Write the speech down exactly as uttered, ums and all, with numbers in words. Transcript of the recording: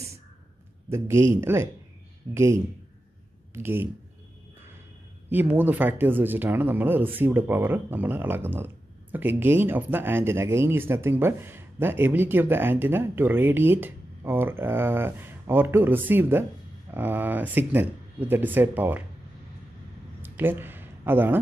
The gain അല്ലേ? Gain gain ഈ മൂന്ന് factors വെച്ചിട്ടാണ് നമ്മൾ received power നമ്മൾ അളക്കുന്നത്. Okay, gain of the antenna. Gain is nothing but the ability of the antenna to radiate or or to receive the signal with the desired power. Clear? അതാണ്.